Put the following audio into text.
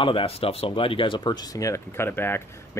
Of that stuff. So I'm glad you guys are purchasing it. I can cut it back.